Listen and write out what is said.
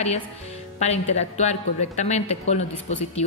Para interactuar correctamente con los dispositivos.